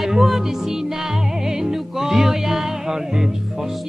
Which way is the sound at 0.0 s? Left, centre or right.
Centre.